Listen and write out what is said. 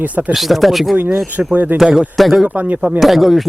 Stateczek miał podwójny czy pojedynczy? Tego pan nie pamięta. Tego już.